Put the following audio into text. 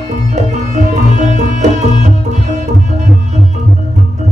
(no speech)